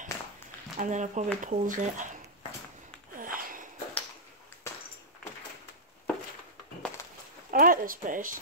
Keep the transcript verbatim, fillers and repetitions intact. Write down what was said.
And then I'll probably pause it. I like this place.